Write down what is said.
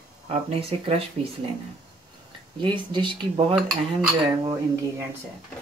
आपने इसे crush piece लेना है। ये इस डिश की बहुत अहम जो है वो इंग्रेडिएंट्स है।